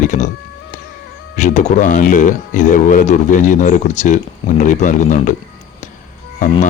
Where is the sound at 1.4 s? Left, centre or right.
Left.